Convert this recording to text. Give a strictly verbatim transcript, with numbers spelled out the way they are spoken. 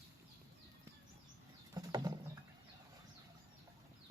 (no speech)